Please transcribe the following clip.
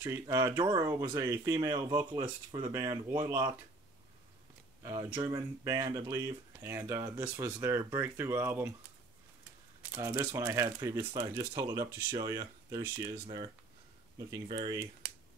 Doro was a female vocalist for the band Warlock, German band, I believe, and this was their breakthrough album. This one I had previously. I just hold it up to show you. There she is there, looking very